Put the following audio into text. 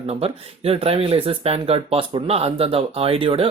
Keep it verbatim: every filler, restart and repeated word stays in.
Number, இல்லை driving licence, pan card, பாஸ்போர்ட்னா அந்தந்த ஐடியோட.